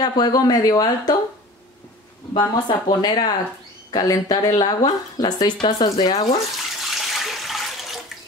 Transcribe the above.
A fuego medio alto vamos a poner a calentar el agua, las 6 tazas de agua.